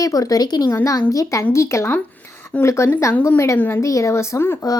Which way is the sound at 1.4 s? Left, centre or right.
Left.